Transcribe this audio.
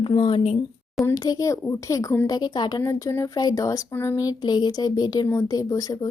Morning. ঘুম থেকে উঠে ঘুমটাকে কাটানোর জন্য প্রায় 10-15 মিনিট লেগে যায় বেডের মধ্যেই বসে বসে।